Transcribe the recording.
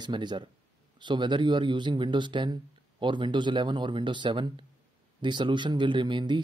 Manager. So whether you are using Windows 10 or Windows 11 or Windows 7, the solution will remain the